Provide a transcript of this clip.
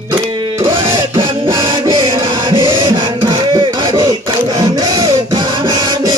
தன்னானே நானே நன்னா அடி தங்கமே தானானே.